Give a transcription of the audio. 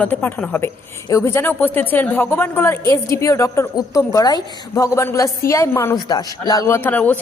পাঠানো হবে। এই অভিযানে উপস্থিত ছিলেন ভগবানগোলার SDPO doctor Uttam Garai, Bhagwangola CI Manas Das, Lalgola থানার ওসি।